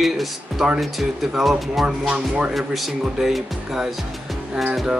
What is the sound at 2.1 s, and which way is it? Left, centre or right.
Speech, centre.